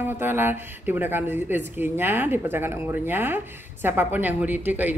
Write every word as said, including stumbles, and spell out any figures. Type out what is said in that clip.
Wa Taala, dimudahkan rezekinya, dipanjangkan umurnya. Siapapun yang holiday ke.